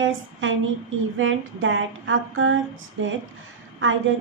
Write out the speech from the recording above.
Yes, any event that occurs with either